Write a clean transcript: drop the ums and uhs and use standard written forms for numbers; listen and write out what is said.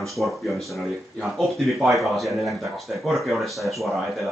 Scorpionissa ne oli ihan optimipaikalla siellä 40 asteen korkeudessa ja suoraan etelä.